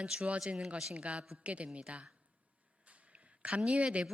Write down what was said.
주어지는 것인가 묻게 됩니다. 감리회 내부.